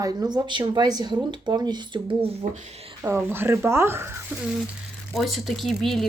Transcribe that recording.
Ну, в общем, весь ґрунт повністю був в грибах. Ось такі білі.